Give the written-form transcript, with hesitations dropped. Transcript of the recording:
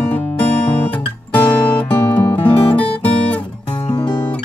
(no speech)